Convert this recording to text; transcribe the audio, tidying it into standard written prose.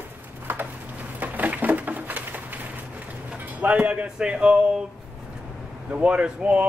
A lot of y'all gonna say, oh, the water's warm.